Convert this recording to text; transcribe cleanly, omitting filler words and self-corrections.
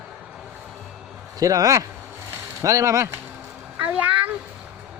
ชิดเอามา มาเลยมา มา เอายัง